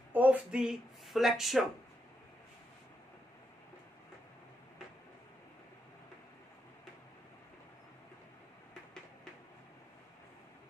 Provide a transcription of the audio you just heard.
Of the flexion.